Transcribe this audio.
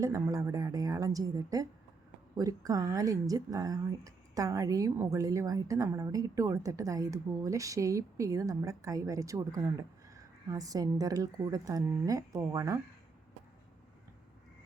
നമ്മളവിടെ അടയാളം ചെയ്തിട്ട് ഒരു 1/4 ഇഞ്ച് താഴെയും മുകളിലുമായിട്ട് നമ്മളവിടെ ഇട്ട് കൊടുത്തിട്ട് ദാ ഇതുപോലെ ഷേപ്പ് ചെയ്ത് നമ്മുടെ കൈ വരച്ച് കൊടുക്കുന്നുണ്ട്. ആ സെൻറ്ററിൽ കൂടെ തന്നെ പോകണം.